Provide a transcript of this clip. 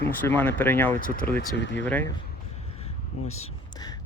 Мусульмани перейняли цю традицію від євреїв. Ось.